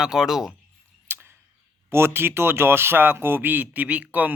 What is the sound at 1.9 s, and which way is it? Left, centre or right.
Speech, right.